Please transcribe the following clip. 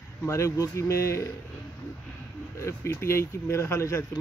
हमारे उगोकी में PTI की मेरा ख्याल है शायद।